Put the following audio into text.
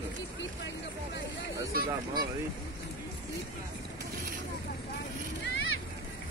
Essa da mão aí.